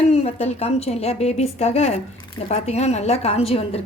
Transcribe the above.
வத்தல் காமிச்சேன் இல்லையா பேபிஸ்க்காக, இந்த பார்த்தீங்கன்னா நல்லா காஞ்சி வந்திருக்கு.